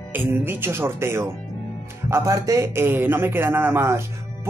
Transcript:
en dicho sorteo. Aparte, no me queda nada más.